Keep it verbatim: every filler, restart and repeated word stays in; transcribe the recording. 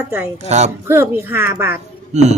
ใจ ครับ เพิ่มอีกห้าบาท อืม